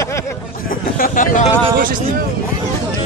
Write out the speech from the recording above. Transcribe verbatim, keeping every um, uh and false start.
Больше с ним.